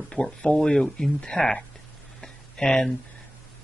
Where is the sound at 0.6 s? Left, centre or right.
Centre.